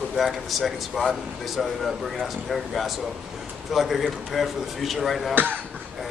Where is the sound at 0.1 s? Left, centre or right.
Centre.